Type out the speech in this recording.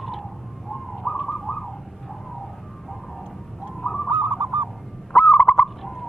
(no speech)